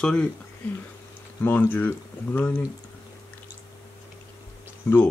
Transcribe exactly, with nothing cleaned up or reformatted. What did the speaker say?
さりまんじゅうぐらいに。どう？